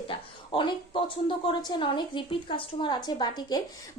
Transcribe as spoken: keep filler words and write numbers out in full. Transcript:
এটা অনেক পছন্দ করেছেন, অনেক রিপিট কাস্টমার আছে বাটিকের।